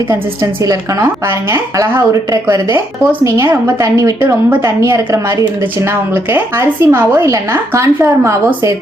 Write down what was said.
கன்சிஸ்டன்சில இருக்கணும். பாருங்க, அழகா உருட்டுறக்கு வருது. சப்போஸ் நீங்க ரொம்ப தண்ணி விட்டு ரொம்ப தண்ணியா இருக்கிற மாதிரி இருந்துச்சுன்னா உங்களுக்கு அரிசி மாவோ இல்லைன்னா கார்ன்ஃபிளவர் மாவோ சேர்த்து